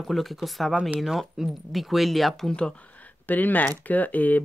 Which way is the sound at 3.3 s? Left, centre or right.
Left.